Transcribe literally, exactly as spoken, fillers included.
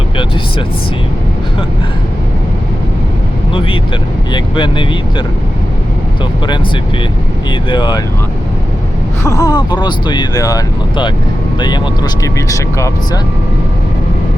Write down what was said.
п'ятдесят сім. Ну, вітер. Якби не вітер, то в принципі ідеально. Ха-ха, просто ідеально. Так, даємо трошки більше капця.